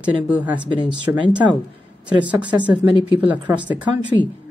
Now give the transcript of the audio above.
Tinubu has been instrumental to the success of many people across the country.